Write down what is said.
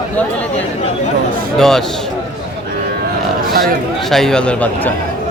10। শাহিওয়ালের বাচ্চা।